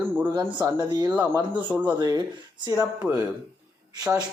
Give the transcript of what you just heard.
முருகன் சன்னதியில் அமர்ந்து சொல்வது சிறப்பு.